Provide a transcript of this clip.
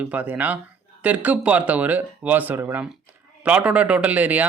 பார்த்தீங்கன்னா தெற்கு பார்த்த ஒரு வாச இடம். பிளாட்டோட டோட்டல் ஏரியா.